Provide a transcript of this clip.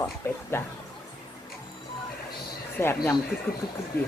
อดเป็ดจ้ะ แซ่บยำกึบกึบกึบกึบดี